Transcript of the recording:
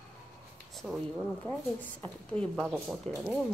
So, yun guys. At ito yung bago kong tinanim.